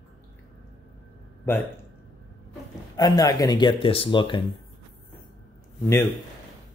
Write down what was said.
But I'm not going to get this looking new.